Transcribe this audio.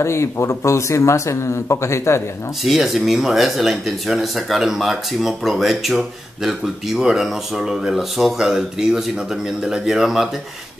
Y por producir más en pocas hectáreas, ¿no? Sí, así mismo es, la intención es sacar el máximo provecho del cultivo, ¿verdad? No solo de la soja, del trigo, sino también de la yerba mate.